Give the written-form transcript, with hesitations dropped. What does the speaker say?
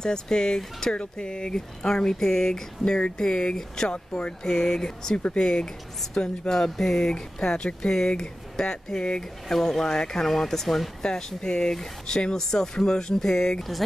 Princess Pig, Turtle Pig, Army Pig, Nerd Pig, Chalkboard Pig, Super Pig, SpongeBob Pig, Patrick Pig, Bat Pig. I won't lie, I kind of want this one. Fashion Pig, Shameless Self-Promotion Pig. Does